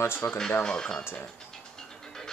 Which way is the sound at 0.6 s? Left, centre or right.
Centre.